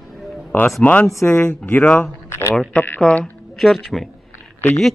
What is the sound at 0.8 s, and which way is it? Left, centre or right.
Speech, left.